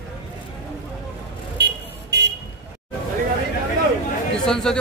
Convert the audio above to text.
किसान साथियों।